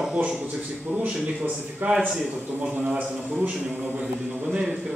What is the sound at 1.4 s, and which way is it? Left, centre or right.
Speech, right.